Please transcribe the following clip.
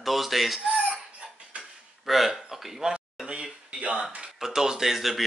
Those days, bruh, okay, you want to leave? Be gone. But those days there'd be